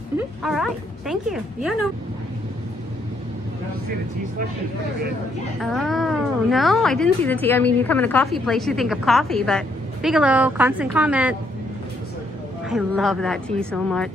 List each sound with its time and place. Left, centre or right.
0.4 s a woman's voice: centre
5.6 s a woman's voice: centre
12.6 s a woman's voice: centre